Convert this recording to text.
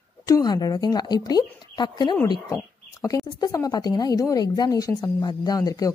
200. ஓகேங்களா? இப்படி டக்குன்னு முடிப்போம். ஓகே, சிக்ஸ்த்து சம்ம பார்த்தீங்கன்னா இதுவும் ஒரு எக்ஸாமினேஷன் சம் மாதிரி தான் வந்திருக்கு.